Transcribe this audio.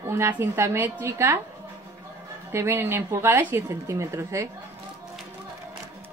Una cinta métrica que vienen en pulgadas y en centímetros, ¿eh?